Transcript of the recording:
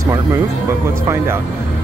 Smart move, but let's find out.